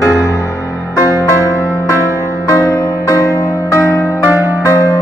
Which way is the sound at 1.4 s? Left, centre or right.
Left.